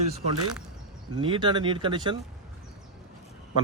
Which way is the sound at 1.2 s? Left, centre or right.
Centre.